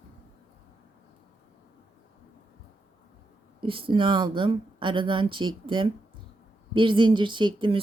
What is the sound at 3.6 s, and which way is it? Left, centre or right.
A woman's voice, right.